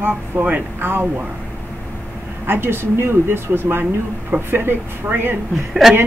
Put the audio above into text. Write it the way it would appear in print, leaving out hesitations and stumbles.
Talk for an hour. I just knew this was my new prophetic friend in